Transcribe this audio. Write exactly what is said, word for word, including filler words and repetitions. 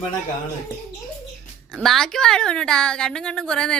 വേണേ കാണ്. ബാക്കി പാടുവാണ് കേട്ടാ. കണ്ടും കണ്ടും കുറെ നേരം.